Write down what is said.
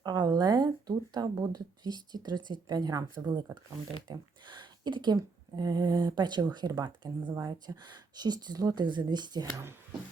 Але тут буде 235 грам. Це велика така буде йти. І таке печиво хербатки називається. 6 злотих за 200 грам.